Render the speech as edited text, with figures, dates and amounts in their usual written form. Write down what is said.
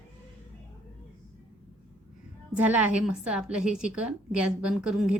झालं आहे मस्त आपलं हे चिकन. गॅस बंद करून घेत.